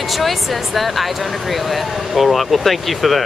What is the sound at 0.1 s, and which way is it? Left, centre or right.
Speech, centre.